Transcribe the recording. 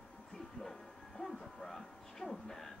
T-Flow, Contapra, Strongman.